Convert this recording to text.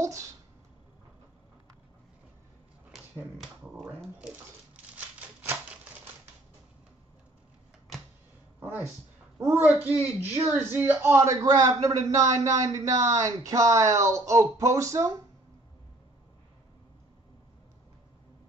Tim Ramholt. Oh, nice. Rookie jersey autograph number to 999, Kyle Okposo.